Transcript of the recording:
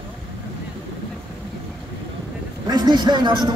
Mich nicht länger.